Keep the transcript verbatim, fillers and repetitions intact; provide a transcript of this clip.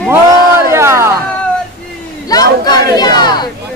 मोरया. लवकर या.